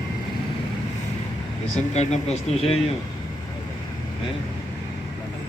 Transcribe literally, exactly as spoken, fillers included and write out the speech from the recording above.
Ration કાર્ડના પ્રશ્નો છે અહીંયા? હે?